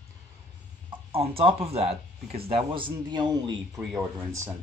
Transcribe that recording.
On top of that, because that wasn't the only pre-order incentive.